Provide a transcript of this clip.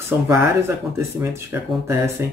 São vários acontecimentos que acontecem.